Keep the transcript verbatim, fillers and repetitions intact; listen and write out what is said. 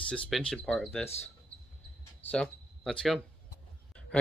Suspension part of this. So let's go.